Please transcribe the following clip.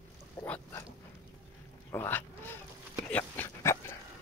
What the? Yeah.